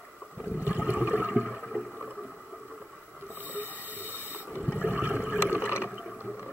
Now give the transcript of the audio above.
(no speech)